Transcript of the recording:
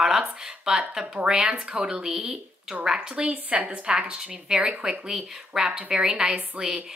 Products, but the brand's Caudalie directly sent this package to me very quickly, wrapped very nicely,